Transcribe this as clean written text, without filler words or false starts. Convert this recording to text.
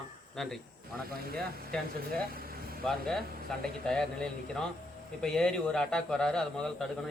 நன்றி, வணக்கம். இங்கே ஸ்டாண்ட்ஸ் எடுங்க பாருங்கள், சண்டைக்கு தயார் நிலையில் நிற்கிறோம். இப்போ ஏறி ஒரு அட்டாக் வராரு, அதை முதல்ல தடுக்கணும்.